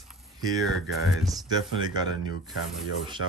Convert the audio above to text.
Here, guys, definitely got a new camera. Yo, shout